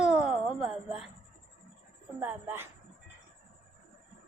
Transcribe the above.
ও বাবা, ও বাবা।